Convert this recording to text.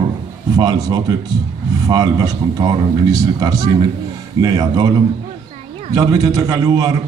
Falë Zotit, falë bashkëpunëtorëve, Ministrit të Arsimit, ne ia dolëm. Gjatë vitit të kaluar.